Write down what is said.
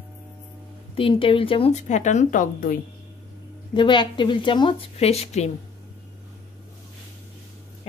3 table চামচ ফেটানো টক দই। দেবো 1 টেবিল চামচ ফ্রেশ ক্রিম।